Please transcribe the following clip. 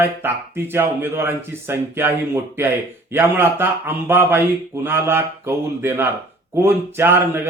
ताकदीच्या उमेदवारांची संख्याही मोठी आहे. यामुळे आता अंबाबाई कुणाला कौल देणार? कोण चार नगर?